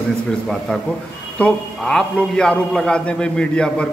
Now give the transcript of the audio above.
इस वार्ता को। तो आप लोग ये आरोप लगाते हैं भाई मीडिया पर।